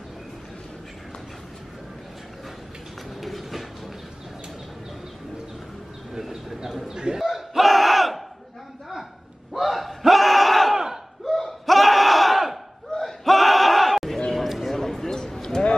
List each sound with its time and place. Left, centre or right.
3.2 s train: centre
6.9 s a man's voice: right
7.2 s battle cry: centre
9.5 s battle cry: centre
11.2 s laughter: centre
11.6 s battle cry: centre
14.6 s a sound: centre